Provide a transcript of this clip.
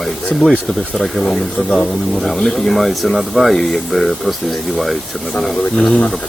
Це близько 1,5 кілометра, да, вони можуть. Да, вони піднімаються на два і якби просто здіваються над нами.